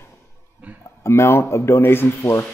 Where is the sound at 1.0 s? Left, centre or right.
Left.